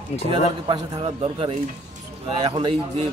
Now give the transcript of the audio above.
ঠিকাদারকে পাশে থাকার দরকার। এই এখন এই যে।